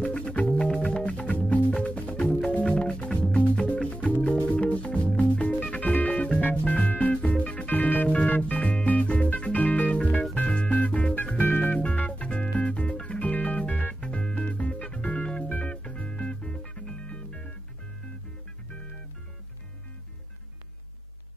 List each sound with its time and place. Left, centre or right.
0.0 s music: left
11.3 s music: left
11.7 s music: left